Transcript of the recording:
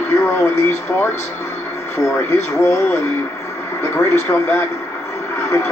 Hero in these parts for his role in the greatest comeback in